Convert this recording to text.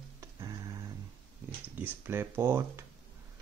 And this display port.